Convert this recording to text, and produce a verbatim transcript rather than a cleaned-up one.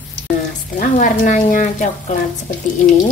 Nah, setelah warnanya coklat seperti ini,